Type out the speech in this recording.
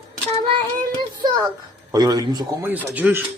Baba elini sok. Hayır, elimi sokamayız Acış.